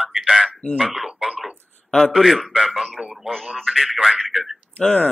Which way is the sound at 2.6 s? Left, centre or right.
Centre.